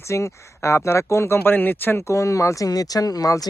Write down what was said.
আপনারা কোন কোম্পানি নিচ্ছেন, কোন মালচিং নিচ্ছেন, মালচিং।